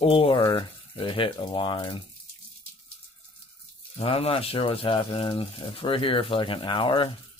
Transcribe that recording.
Or it hit a line. I'm not sure what's happening. If we're here for like an hour,